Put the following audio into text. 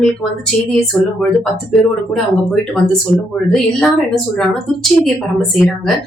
வந்து செய்தியை சொல்லும் பொழுது 10 பேரோடு கூட அவங்க போயிட்டு வந்து சொல்லும் பொழுது எல்லாரும் என்ன சொல்றாங்கன்னா துர்ச்செய்தியை பரம செய்யறாங்க.